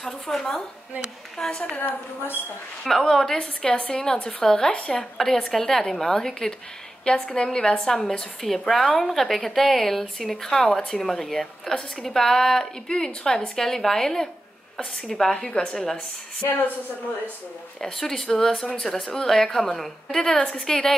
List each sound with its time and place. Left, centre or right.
0.0 s speech: centre
1.9 s a woman's voice: left
2.8 s a woman's voice: centre
3.3 s speech: centre
7.1 s a woman's voice: left
17.7 s a woman's voice: centre
20.3 s a woman's voice: left
20.6 s speech: centre